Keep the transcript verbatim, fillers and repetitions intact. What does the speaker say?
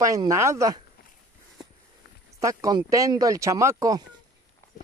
En nada. Está contento el chamaco.